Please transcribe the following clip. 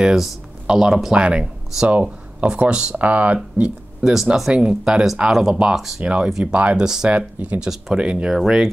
Is a lot of planning. So of course, there's nothing that is out of the box. You know, if you buy this set, you can just put it in your rig.